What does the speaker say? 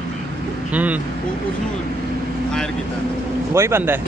वो उसने हायर किया। वही बंदा है।